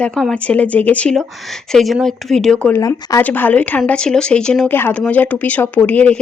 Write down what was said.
দেখো আমার ছেলে জেগেছিল, সেই জন্য একটু ভিডিও করলাম। আজ ভালোই ঠান্ডা ছিল, সেই জন্য ওকে হাত মোজা টুপি সব পরিয়ে রেখে।